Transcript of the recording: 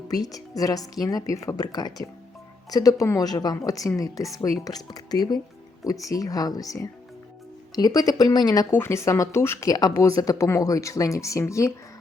Купіть зразки напівфабрикатів. Це допоможе вам оцінити свої перспективи у цій галузі. Ліпити пельмені на кухні самотужки або за допомогою членів сім'ї.